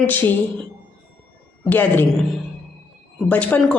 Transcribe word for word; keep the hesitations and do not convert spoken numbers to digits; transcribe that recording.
Gathering. बचपन को।